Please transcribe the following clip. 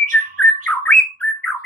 (no speech)